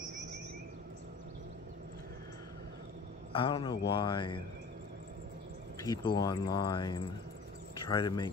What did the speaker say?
I don't know why people online try to make